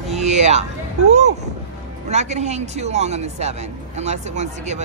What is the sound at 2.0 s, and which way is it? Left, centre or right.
Speech, right.